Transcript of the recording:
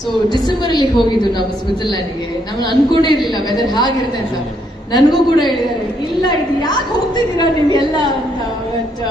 So December ಅಲ್ಲಿ ಹೋಗಿದ್ದು ನಾವು ಸ್ವಿಟ್ಜರ್ಲ್ಯಾಂಡ್ಗೆ. ನಾವು ಅನ್ಕೊಂಡೇ ಇರ್ಲಿಲ್ಲ ವೆದರ್ ಹಾಗಿರುತ್ತೆ ಅಂತ. ನನಗೂ ಕೂಡ ಹೇಳಿದ್ದಾರೆ, ಇಲ್ಲ, ಇದು ಯಾಕೆ ಹೋಗ್ತಿದ್ದೀರಾ ನೀವೆಲ್ಲ ಅಂತ. ಬಟ್.